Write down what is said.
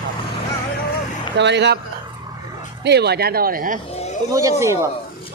สวัสดีครับ นี่บ่อาจารย์ตอเนี่ยฮะคุณพูดจังสี่บ่